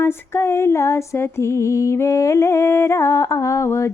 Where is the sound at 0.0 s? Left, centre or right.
Left.